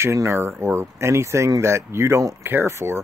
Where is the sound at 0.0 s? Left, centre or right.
Right.